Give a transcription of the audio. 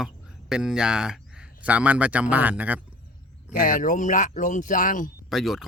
เป็นยาสามัญประจำบ้านนะครับ แก้ลมละลมซาง ประโยชน์